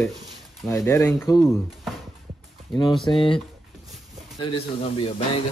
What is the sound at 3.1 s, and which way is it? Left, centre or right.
Speech, centre.